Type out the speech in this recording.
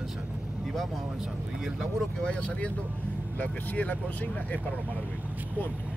Y vamos avanzando. Y el laburo que vaya saliendo, lo que sí es la consigna, es para los malargüinos. Punto.